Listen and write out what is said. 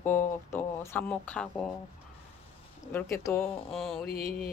또 삽목하고 이렇게 또 우리.